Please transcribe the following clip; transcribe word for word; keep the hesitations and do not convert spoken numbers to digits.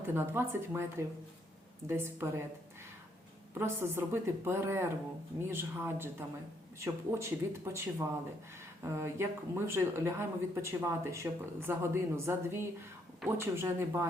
На двадцять метрів десь вперед. Просто зробити перерву між гаджетами, щоб очі відпочивали. Е, Як ми вже лягаємо відпочивати, щоб за годину, за дві очі вже не бачили.